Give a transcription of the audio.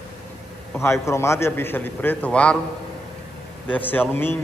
O raio cromado e a bicha ali preta, o aro. Deve ser alumínio.